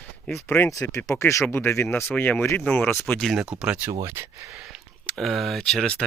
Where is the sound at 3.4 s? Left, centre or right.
Centre.